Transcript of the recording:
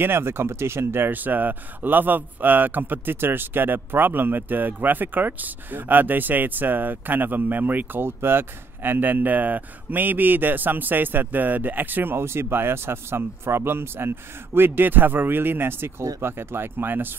Beginning of the competition, there's a lot of competitors got a problem with the graphic cards. They say it's a kind of a memory cold bug, and then maybe some says that the XtremeOC BIOS have some problems, and we did have a really nasty cold bug at like minus